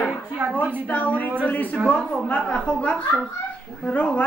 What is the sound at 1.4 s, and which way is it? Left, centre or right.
A woman's voice, left.